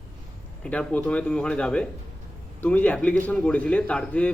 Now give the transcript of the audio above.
এটার প্রথমে তুমি ওখানে যাবে, তুমি যে অ্যাপ্লিকেশন করেছিলে তার যে